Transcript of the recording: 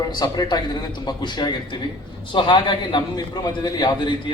Separate ಆಗಿದ್ರೆ ತುಂಬಾ ಖುಷಿಯಾಗಿರ್ತೀವಿ. So ಹಾಗಾಗಿ ನಮ್ಮಿಬ್ರ ಮಧ್ಯದಲ್ಲಿ ಯಾವುದೇ ರೀತಿಯ.